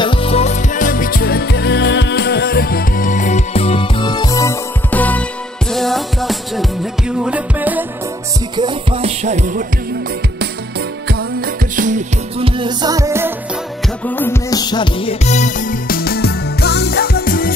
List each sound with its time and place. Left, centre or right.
0.0 s music: left; by 7.8 s centre
8.5 s music: right
11.1 s music: right; by 13.3 s centre
14.0 s music: centre; by 17.6 s left